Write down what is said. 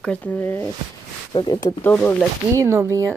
Porque todo de aquí no.